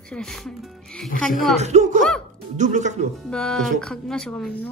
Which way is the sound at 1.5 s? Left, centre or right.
Right.